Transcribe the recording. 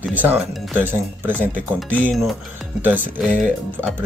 Utilizaban. Entonces en presente continuo, entonces.